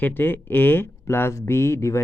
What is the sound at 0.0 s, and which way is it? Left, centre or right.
Speech, left.